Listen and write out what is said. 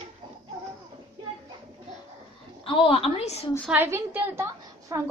ও, আমি সয়াবিন তেলটা।